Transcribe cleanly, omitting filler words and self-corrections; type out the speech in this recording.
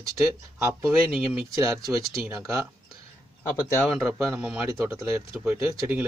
வச்சுட்டு அப்போவே நீங்கள் மிக்சியில் அரைச்சி வச்சிட்டிங்கனாக்கா அப்போ தேவைன்றப்ப நம்ம மாடி தோட்டத்தில் எடுத்துகிட்டு போயிட்டு செடிங்களுக்கு.